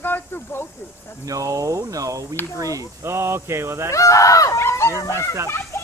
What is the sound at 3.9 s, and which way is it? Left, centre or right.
Speech, left.